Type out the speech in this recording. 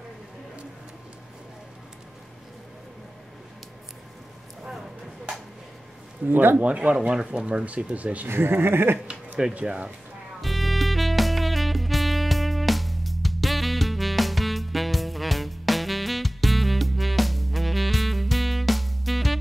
What a wonderful emergency physician you are. Good job.